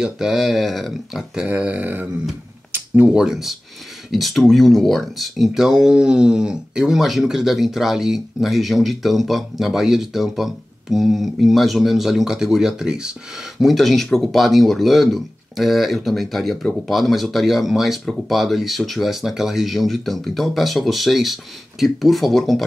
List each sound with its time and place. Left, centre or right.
0.0 s speech: centre
1.6 s mantra: centre
3.2 s speech: centre